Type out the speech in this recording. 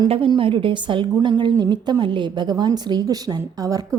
പാണ്ഡവന്മാരുടെ സൽഗുണങ്ങൾ നിമിത്തമല്ലേ ഭഗവാൻ ശ്രീകൃഷ്ണൻ അവർക്ക്